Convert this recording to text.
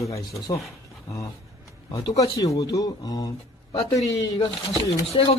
들어가 있어서 똑같이 요거도 배터리가 사실 요거 새.